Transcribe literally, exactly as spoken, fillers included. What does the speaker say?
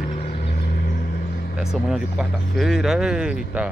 Essa manhã de quarta-feira, eita.